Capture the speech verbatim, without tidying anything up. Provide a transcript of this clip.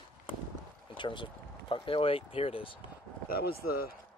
In terms of, oh wait, here it is. That was the.